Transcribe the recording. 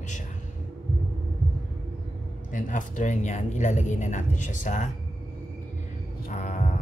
Siya. Then after nyan, ilalagay na natin siya sa